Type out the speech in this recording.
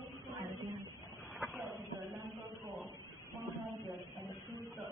Set the number for 102.